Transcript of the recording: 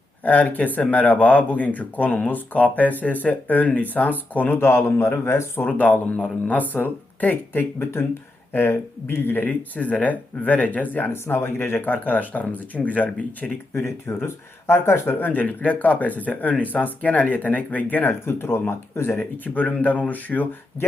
Herkese merhaba. Bugünkü konumuz KPSS ön lisans konu dağılımları ve soru dağılımları nasıl? Tek tek bütün bilgileri sizlere vereceğiz. Yani sınava girecek arkadaşlarımız için güzel bir içerik üretiyoruz. Arkadaşlar, öncelikle KPSS ön lisans genel yetenek ve genel kültür olmak üzere iki bölümden oluşuyor.